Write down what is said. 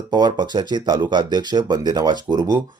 पवार पक्षाचे तालुका अध्यक्ष बंदेनवाज कुरबू.